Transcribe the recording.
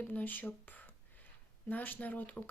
Щоб наш народ.